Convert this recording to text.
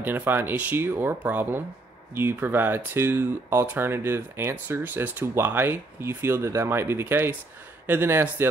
Identify an issue or a problem. You provide two alternative answers as to why you feel that that might be the case, and then ask the